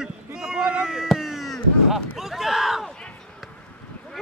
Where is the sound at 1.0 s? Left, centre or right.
Centre.